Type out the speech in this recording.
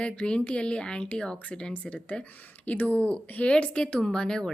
Green ಟೀಯಲ್ಲಿ ಆ್ಯಂಟಿ accidents ಇರುತ್ತೆ. ಇದು ಹೇರ್ಸ್ಗೆ ತುಂಬಾ.